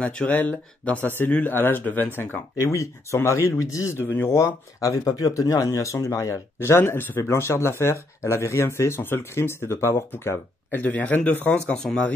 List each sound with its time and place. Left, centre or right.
0.0 s a man's voice: centre
0.4 s speech: left
2.6 s speech: left
4.0 s speech: left
4.4 s speech: left
6.6 s speech: left
10.8 s a man's voice: left
11.4 s speech: centre